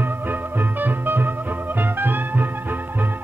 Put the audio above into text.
(no speech)